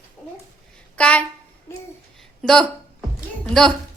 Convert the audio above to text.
काय? दो दो.